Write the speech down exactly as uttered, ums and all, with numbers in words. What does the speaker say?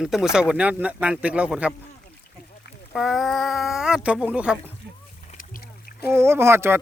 ตั้งมือเช้าบนเนี้ยนางตึกเราคนครับ ป๊าดทบวงดูครับ โอ้ยมาหอดจอด